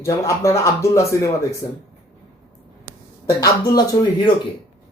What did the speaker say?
যেমন আপনারা আব্দুল্লাহ সিনেমা দেখছেন, তাই আব্দুল্লাহ ছবির হিরো কে?